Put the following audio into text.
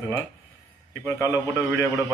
இப்போ காலைல போட்ட வீடியோ கூட.